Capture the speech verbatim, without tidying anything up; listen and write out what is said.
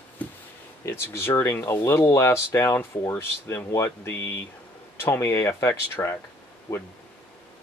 It's exerting a little less downforce than what the Tomy A F X track would.